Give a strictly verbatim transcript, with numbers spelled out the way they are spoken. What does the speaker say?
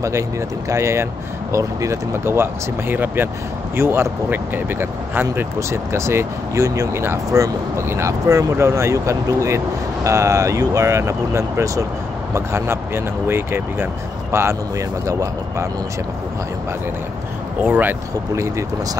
Bagay hindi natin kaya yan or hindi natin magawa kasi mahirap yan. You are correct, kaibigan. one hundred percent kasi yun yung ina-affirm mo. Pag ina-affirm mo daw na you can do it, uh, you are an abundant person, maghanap yan ng way, kaibigan, paano mo yan magawa or paano mo siya makuha yung bagay na yan. Alright, hopefully hindi ko nasa